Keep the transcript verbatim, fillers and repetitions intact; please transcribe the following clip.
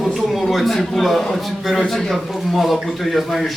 У тому році була оці- переоцінка мала бути, я знаю,